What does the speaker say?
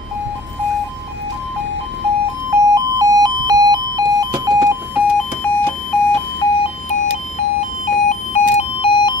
(no speech)